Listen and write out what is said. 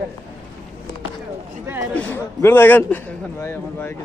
गुरुदा। भाइ, हमर भाइ।